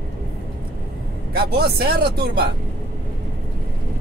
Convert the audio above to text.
Acabou a serra, turma.